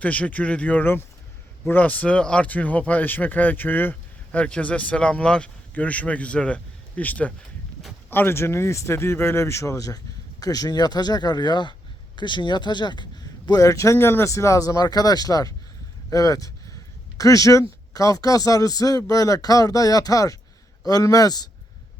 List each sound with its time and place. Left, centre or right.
0.0 s speech: centre
8.1 s speech: left